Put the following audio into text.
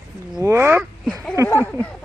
Whoop.